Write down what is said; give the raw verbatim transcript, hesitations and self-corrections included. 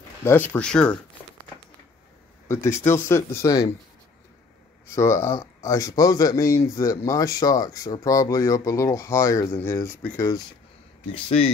That's for sure. But they still sit the same. So I, I suppose that means that my shocks are probably up a little higher than his, because you can see.